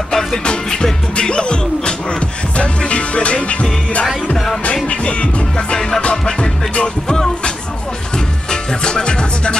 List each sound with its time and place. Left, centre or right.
0.1 s music: centre
1.1 s music: left
4.8 s music: left
7.1 s music: left